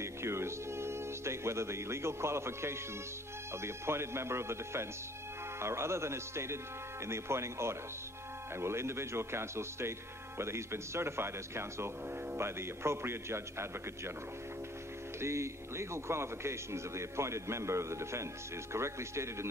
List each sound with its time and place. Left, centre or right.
0.0 s speech: right
15.1 s speech: right